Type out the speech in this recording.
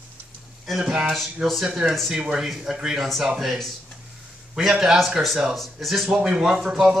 In the past, you'll sit there and see where he agreed on Sal Pace. We have to ask ourselves, is this what we want for Pueblo?